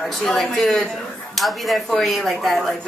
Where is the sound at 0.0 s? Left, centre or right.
Centre.